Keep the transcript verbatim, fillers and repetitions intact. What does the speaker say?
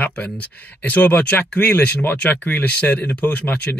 Happens. It's all about Jack Grealish and what Jack Grealish said in a post-match.